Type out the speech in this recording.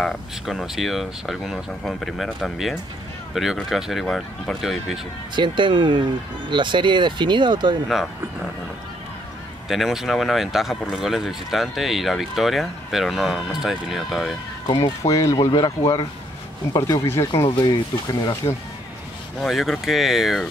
Pues, conocidos, algunos han jugado en primera también, pero yo creo que va a ser igual, un partido difícil. ¿Sienten la serie definida o todavía no? No, no, no, no. Tenemos una buena ventaja por los goles de visitante y la victoria, pero no está definido todavía. ¿Cómo fue el volver a jugar un partido oficial con los de tu generación? No, yo creo que